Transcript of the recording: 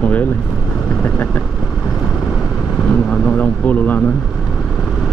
Com ele. Vamos lá, dar um pulo lá, né?